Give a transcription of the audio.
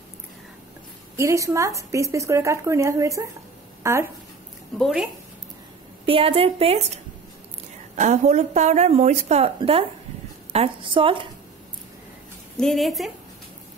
ইলিশ মাছ piece piece করে কাট করে নেওয়া হয়েছে, আর বড়ি, পেঁয়াজের পেস্ট, হলুদ পাউডার, মরিচ পাউডার আর সল্ট নিয়ে নিয়েছি।